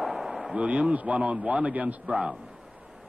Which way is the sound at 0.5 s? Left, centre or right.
Right.